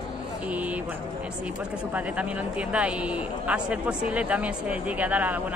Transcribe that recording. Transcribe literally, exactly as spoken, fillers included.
Y bueno, en sí, pues que su padre también lo entienda y a ser posible también se llegue a dar alguna.